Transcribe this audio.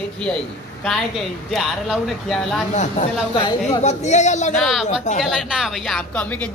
खियाई। काहे के जे हारे लाऊ ने खियाला लाऊ। बतिया या लग ना बतिया लग ना भैया, हम कमी के।